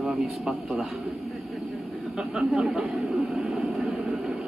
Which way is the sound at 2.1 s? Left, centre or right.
Centre.